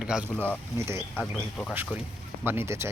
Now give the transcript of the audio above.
গাছগুলো নিতে আগ্রহী প্রকাশ করি বা নিতে চাই।